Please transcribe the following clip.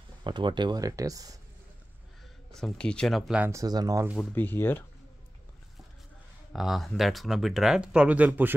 But whatever it is, some kitchen appliances and all would be here. That's gonna be dried. Probably they'll push